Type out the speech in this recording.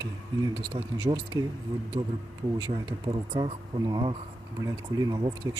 Він є достатньо жорсткий, ви добре получаєте по руках, по ногах, болять коліна, локті.